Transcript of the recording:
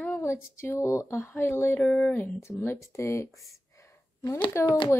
Now let's do a highlighter and some lipsticks. I'm gonna go